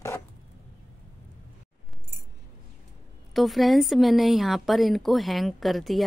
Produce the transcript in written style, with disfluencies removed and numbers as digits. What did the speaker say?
तो फ्रेंड्स मैंने यहाँ पर इनको हैंग कर दिया।